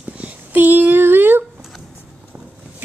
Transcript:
Beep.